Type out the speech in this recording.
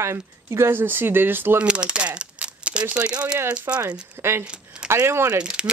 You guys can see they just let me like that. They're just like, oh yeah, that's fine. And I didn't want to.